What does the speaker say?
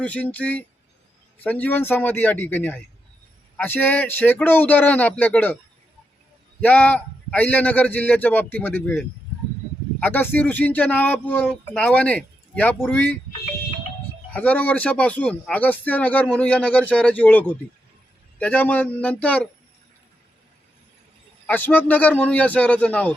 ऋषींची संजीवन समाधी या ठिकाणी आहे. असे शेकडो उदाहरण आपल्याकडं या अहिल्यानगर जिल्ह्याच्या बाबतीमध्ये मिळेल. अगस्ती ऋषींच्या नावाने यापूर्वी हजारो वर्षापासून अगस्त्यनगर म्हणून या नगर शहराची ओळख होती. त्याच्यानंतर अश्मकनगर म्हणून या शहराचं नाव होतं.